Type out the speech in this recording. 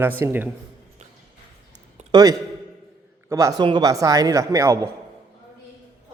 ลาสิ้นเดือน เอ้ย กระบะทรงกระบะทรายนี่ล่ะ ไม่เอาบ่